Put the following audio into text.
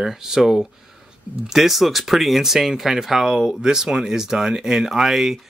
So this looks pretty insane, kind of how this one is done, and I